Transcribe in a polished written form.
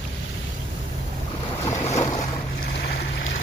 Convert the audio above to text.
(no speech)